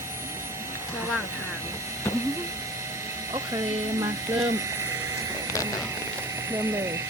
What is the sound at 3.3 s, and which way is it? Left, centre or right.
Speech, right.